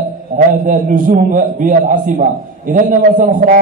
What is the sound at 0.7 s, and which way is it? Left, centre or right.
A man's voice, right.